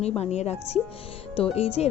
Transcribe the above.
বানিয়ে রাখছি। তো এই যে।